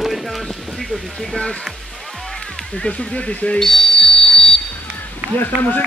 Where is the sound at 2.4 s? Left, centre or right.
Centre.